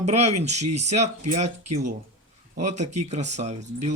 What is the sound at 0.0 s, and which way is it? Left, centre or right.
Speech, centre.